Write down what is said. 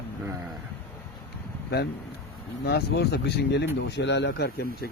He. Ben nasip olursa kışın geleyim de o şelale akarken bir çek.